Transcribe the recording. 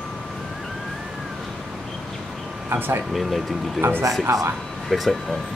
Outside. Main lighting to 6. Outside out ah. Backside on.